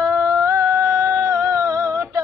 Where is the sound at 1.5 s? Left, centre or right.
Right.